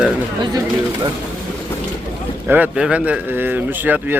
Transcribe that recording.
Özür dilerim. Evet beyefendi, MÜSİAD üyesi.